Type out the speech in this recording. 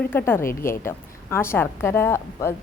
കൊഴുക്കട്ട ready ആയിട്ടോ. ആ ശർക്കര.